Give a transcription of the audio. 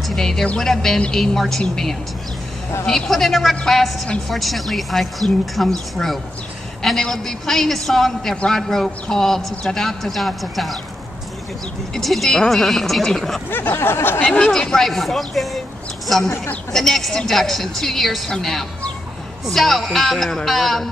Today, there would have been a marching band. He put in a request. Unfortunately, I couldn't come through. And they will be playing a song that Rod wrote called Da Da Da Da Da Da. D D D D D. And he did write one. Someday. Someday. The next induction, 2 years from now. So,